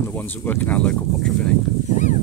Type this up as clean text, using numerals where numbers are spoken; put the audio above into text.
The ones that work in our local Pontrhydyfen.